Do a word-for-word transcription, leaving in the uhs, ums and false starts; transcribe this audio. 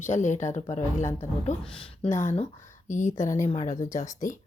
Late ಆದರೂ ಪರವಾಗಿಲ್ಲ ಅಂತಂದ್ಬಿಟ್ಟು ನಾನು ಈ ಥರನೇ ಮಾಡೋದು ಜಾಸ್ತಿ.